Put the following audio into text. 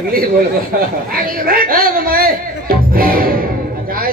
English बोल। ए मामा ए।